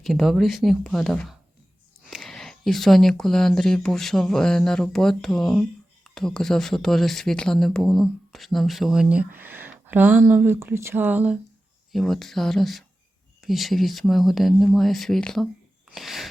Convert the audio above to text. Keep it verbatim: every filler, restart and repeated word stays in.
Такий добрий сніг падав. І сьогодні, коли Андрій був йшов е, на роботу, то казав, що теж світла не було. Тож нам сьогодні рано виключали. І от зараз більше вісьми годин немає світла.